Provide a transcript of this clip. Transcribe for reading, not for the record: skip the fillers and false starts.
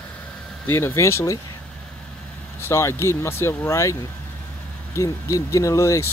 Then eventually, started getting myself right and getting a little